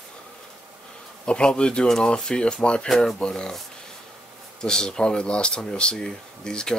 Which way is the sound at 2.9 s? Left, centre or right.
Centre.